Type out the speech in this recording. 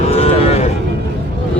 চেষ্টা করবো।